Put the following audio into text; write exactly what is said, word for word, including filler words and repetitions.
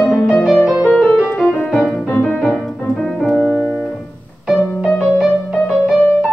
(no speech)